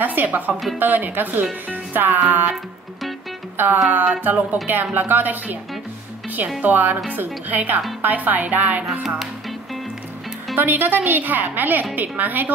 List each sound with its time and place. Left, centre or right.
0.0 s a woman's voice: right
1.7 s music: right
3.5 s music: right
3.9 s a woman's voice: right
6.6 s a woman's voice: right
10.5 s a woman's voice: right